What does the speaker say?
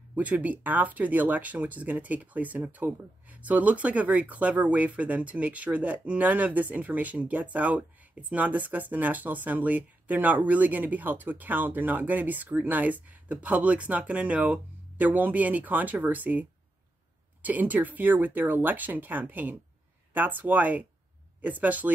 Which would be after the election, which is going to take place in October. So it looks like a very clever way for them to make sure that none of this information gets out. It's not discussed in the National Assembly. They're not really going to be held to account. They're not going to be scrutinized. The public's not going to know. There won't be any controversy to interfere with their election campaign. That's why, especially